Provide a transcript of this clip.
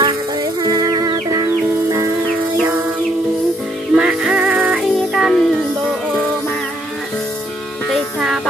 Tui ha trăng na yŏng, mă ih kăn ƀu mă. Tih sa